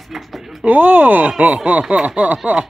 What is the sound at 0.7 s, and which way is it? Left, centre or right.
Speech, right.